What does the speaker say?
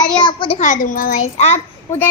आपको दिखा दूंगा गाइस। आप उधर।